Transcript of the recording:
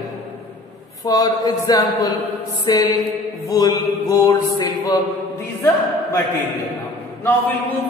For example, silk, wool, gold, silver, these are material noun. Now we'll move